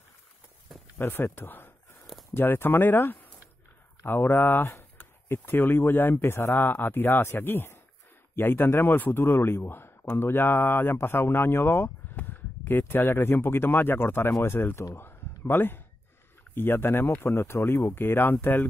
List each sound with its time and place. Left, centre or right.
0.9 s a man's voice: left
15.0 s a sound: left
16.5 s a man's voice: left